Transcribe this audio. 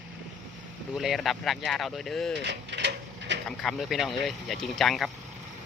ดูแลระดับรากหญ้าเราด้วยเด้อ คำๆด้วยพี่น้องเอ้ยอย่าจริงจังครับ